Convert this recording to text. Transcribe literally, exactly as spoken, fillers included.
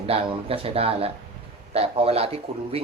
ดังมันก็ใช้ได้แล้ว แต่พอเวลาที่คุณวิ่ง